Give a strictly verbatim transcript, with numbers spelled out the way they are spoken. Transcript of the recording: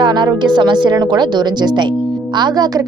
అనారోగ్య సమస్యలను కూడా దూరం చేస్తాయి. ఆగాకరకాయ.